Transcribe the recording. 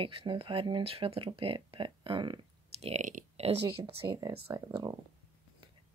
From the vitamins for a little bit, but yeah, as you can see, there's like little